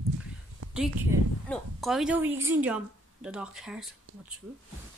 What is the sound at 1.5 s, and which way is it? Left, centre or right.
Speech, centre.